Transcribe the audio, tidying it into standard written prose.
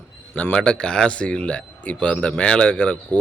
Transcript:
நம்மகிட்ட காசு இல்லை. இப்போ அந்த மேலே இருக்கிற.